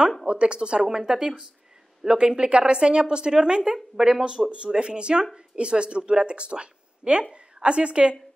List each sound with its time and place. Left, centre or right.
0.3 s speech: right
0.8 s speech: centre
2.1 s speech: right
3.7 s speech: centre
4.6 s speech: right